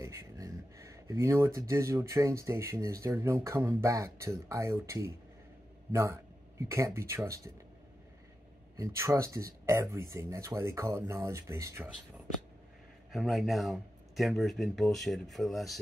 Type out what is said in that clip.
And if you know what the digital train station is, there's no coming back to IoT. Not. You can't be trusted. And trust is everything. That's why they call it knowledge-based trust, folks. And right now, Denver has been bullshitted for the last